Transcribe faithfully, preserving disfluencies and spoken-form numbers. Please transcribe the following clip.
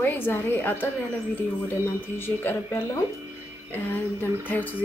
ወይ ዛሬ አጠር ያለ ቪዲዮ ወደ እናንተ ይዤ ቀርቤያለሁኝ። እንደምታዩት።